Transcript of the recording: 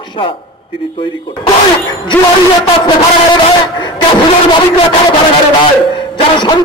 তিনি তৈরি করতেন। জুয়ারি নেতা ঘরে ঘরে নাই, ক্যাসিনোর মালিকরা কেন ঘরে ঘরে নাই? যারা।